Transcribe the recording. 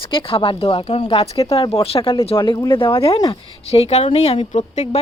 গাছকে খাবার দেওয়া, কারণ গাছকে তো আর বর্ষাকালে জলে গুলে দেওয়া যায় না, সেই কারণেই আমি প্রত্যেকবার।